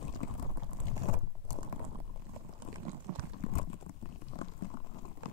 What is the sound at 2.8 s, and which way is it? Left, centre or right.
Boiling, right.